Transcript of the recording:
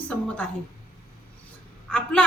संमत आहे. आपला.